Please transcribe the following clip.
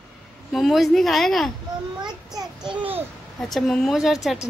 मोमोज नहीं खाएगा? मोमोज चटनी। अच्छा, मोमोज और चटनी।